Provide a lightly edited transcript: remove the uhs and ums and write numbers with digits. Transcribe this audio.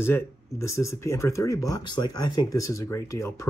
Is it. This is the P. And for 30 bucks, like, I think this is a great deal.